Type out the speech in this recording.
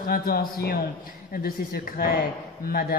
Intention de ses secrets, madame.